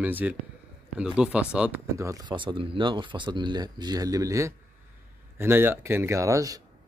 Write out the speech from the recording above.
المنزل عنده deux façades، عنده هاد ال façade من هنا وال façade من الجهة اللي من لهيه. هنايا كاين كراج.